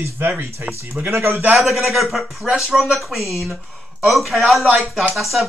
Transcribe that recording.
Is very tasty. We're going to go there. We're going to go put pressure on the queen. Okay, I like that. That's a